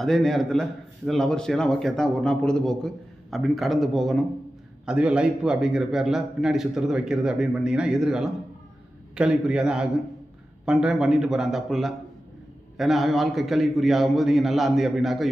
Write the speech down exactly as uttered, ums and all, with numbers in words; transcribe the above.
அதே நேரத்தில் இதில் லவர்ஸ் எல்லாம் ஓகே தான், ஒரு நாள் பொழுதுபோக்கு அப்படின்னு கடந்து போகணும். அதுவே லைஃப்பு அப்படிங்கிற பேரில் பின்னாடி சுற்றுறது வைக்கிறது அப்படின்னு பண்ணிங்கன்னா எதிர்காலம் கேள்விக்குறியாக தான் ஆகும். பண்ணுறேன் பண்ணிட்டு போகிறேன், தப்பு இல்லை. ஏன்னா அவன் வாழ்க்கை கேள்விக்குறியாகும்போது நீங்கள் நல்லா இருந்தீங்க அப்படின்னாக்கா.